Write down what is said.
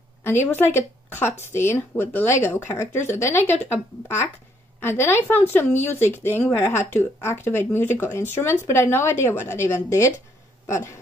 And it was like a cutscene with the Lego characters. And then I got back, and then I found some music thing where I had to activate musical instruments, but I had no idea what that even did. But